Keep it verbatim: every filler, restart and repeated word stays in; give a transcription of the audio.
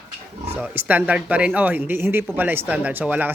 So standard pa rin. Oh, hindi hindi po pala standard. So wala.